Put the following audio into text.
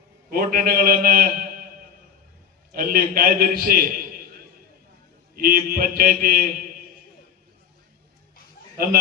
ಕೊಠಡಿಗಳನ್ನ ಅಲ್ಲಿ ಕಾಯ್ದಿರಿಸಿ ಈ ಪಂಚಾಯಿತಿ ಅನ್ನ.